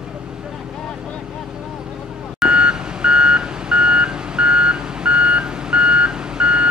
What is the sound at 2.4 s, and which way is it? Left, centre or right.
Reversing beeps, right.